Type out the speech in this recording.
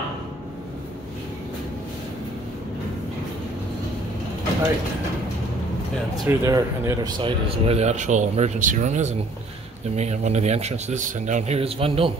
All right, and through there on the other side is where the actual emergency room is, and one of the entrances, and down here is Vendome.